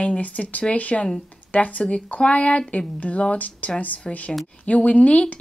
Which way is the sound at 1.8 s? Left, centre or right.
Left.